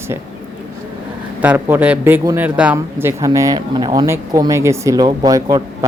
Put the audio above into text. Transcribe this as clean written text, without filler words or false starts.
তারপরে বেগুনের দাম যেখানে মানে অনেক কমে গেছিল বয়কট।